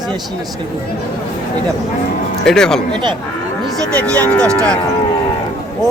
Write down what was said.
86 scale এটা ভালো। এটাই ভালো। এটা নিজে দেখি আমি 10 টাকা খাবো।